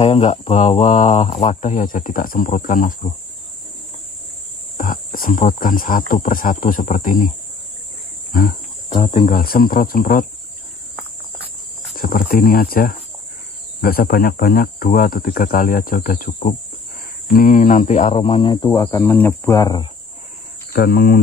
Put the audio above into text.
Saya nggak bawa wadah ya, jadi tak semprotkan Mas Bro. Tak semprotkan satu persatu seperti ini. Nah, kita tinggal semprot-semprot seperti ini aja. Nggak usah banyak-banyak, 2 atau 3 kali aja udah cukup. Ini nanti aromanya itu akan menyebar dan mengundang.